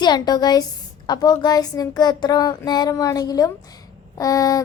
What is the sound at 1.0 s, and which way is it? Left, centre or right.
Speech, centre.